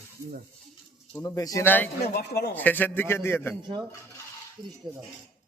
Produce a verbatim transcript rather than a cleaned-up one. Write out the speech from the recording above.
কোনো বেশি নাই, শেষের দিকে দিয়ে দেন। তিনশো তিরিশ টাকা।